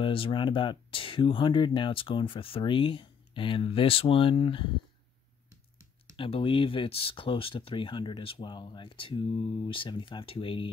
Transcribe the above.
Was around about 200. Now it's going for 3. And this one, I believe it's close to 300 as well, like 275, 280.